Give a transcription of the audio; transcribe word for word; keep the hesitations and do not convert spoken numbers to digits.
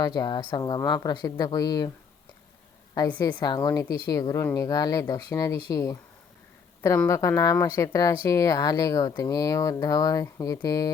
संगमा प्रसिद्ध पै. ऐसे सांगून तिशी गुरु निघाले दक्षिण दिशी. त्र्यंबक नाम क्षेत्राशी आले गौतमी उद्धव जिथे.